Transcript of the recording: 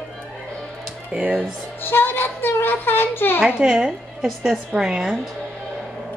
Is Showed up the 100. I did. It's this brand.